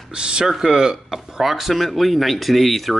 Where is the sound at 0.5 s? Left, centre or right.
Centre.